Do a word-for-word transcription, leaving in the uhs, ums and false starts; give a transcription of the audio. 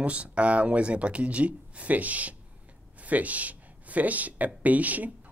Uh, um exemplo aqui de fish. Fish. Fish é peixe.